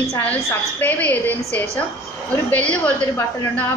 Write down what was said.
Channel subscribe ചെയ്തതിന് ശേഷം ഒരു ബെല്ല് പോലത്തെ ഒരു ബട്ടണുണ്ട്. ആ